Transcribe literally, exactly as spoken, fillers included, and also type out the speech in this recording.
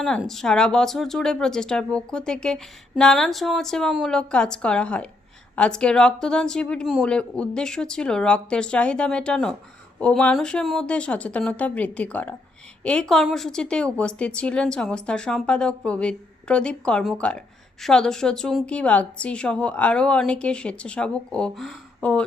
জানান, সারা বছর জুড়ে প্রচেষ্টার পক্ষ থেকে নানান সমাজসেবামূলক কাজ করা হয়। আজকের রক্তদান শিবির মূল উদ্দেশ্য ছিল রক্তের চাহিদা মেটানো ও মানুষের মধ্যে সচেতনতা বৃদ্ধি করা। এই কর্মসূচিতে উপস্থিত ছিলেন সংস্থার সম্পাদক প্রদীপ কর্মকার, সদস্য চুমকি বাগচি সহ আরও অনেকে স্বেচ্ছাসেবক ও ও।